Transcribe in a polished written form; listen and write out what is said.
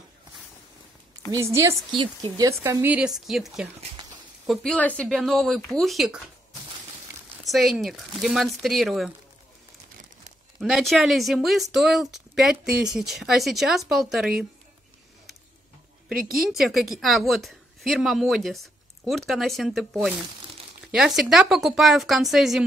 Везде скидки, в детском мире скидки. Купила себе новый пухик. Ценник демонстрирую. В начале зимы стоил 5000, а сейчас 1500. Прикиньте, какие... А, вот, фирма Модис. Куртка на синтепоне. Я всегда покупаю в конце зимы.